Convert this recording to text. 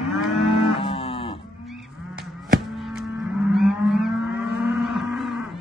(no speech)